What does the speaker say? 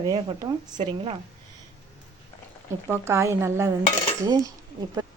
வேகட்டும், சரிங்களா? இப்போ காய் நல்லா வெந்துருச்சு. இப்போ.